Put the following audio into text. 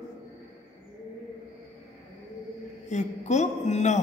1 को 9।